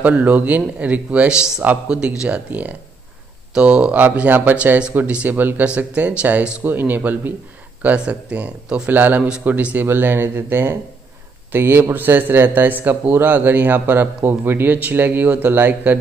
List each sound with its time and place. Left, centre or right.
0.0 s a man's voice: centre